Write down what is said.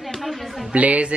Blaze.